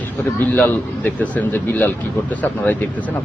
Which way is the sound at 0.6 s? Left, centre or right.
Left.